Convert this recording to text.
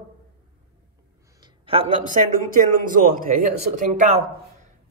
Hạc ngậm sen đứng trên lưng rùa thể hiện sự thanh cao.